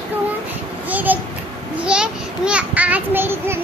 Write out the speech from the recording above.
ये देख, ये मैं आज मेरी।